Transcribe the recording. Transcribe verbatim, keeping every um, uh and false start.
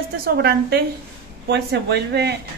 Este sobrante pues se vuelve.